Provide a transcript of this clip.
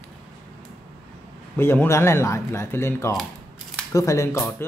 Bây giờ muốn gắn lên lại lại phải lên cò, cứ phải lên cò trước.